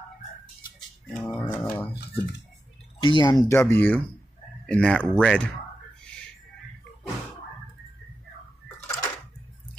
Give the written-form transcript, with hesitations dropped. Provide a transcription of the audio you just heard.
The BMW in that red.